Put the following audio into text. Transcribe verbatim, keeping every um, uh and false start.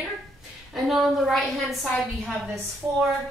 And on the right-hand side, we have this four.